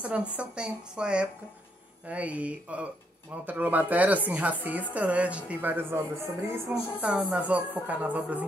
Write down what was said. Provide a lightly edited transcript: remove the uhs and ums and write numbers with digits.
Mostrando seu tempo, sua época, né? E o Monteiro Lobato era assim racista, né? A gente tem várias obras sobre isso. Vamos focar nas obras.